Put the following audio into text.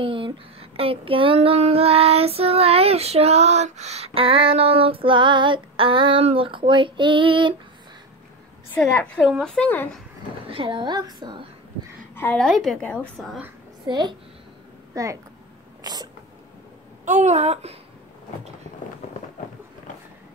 I can isolation and I look like I'm the queen. So that's all my singing. Hello Elsa. Hello Big Elsa. See? Like, all that.